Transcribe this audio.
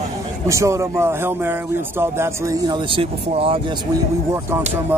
We showed them Hail Mary. We installed that so they see it before August. We worked on some.